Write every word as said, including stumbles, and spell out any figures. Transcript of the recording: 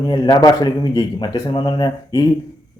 എല്ലാ ഭാഷയിലേക്കും വിജയിക്കും. മറ്റേ സിനിമ എന്ന് പറഞ്ഞാൽ ഈ.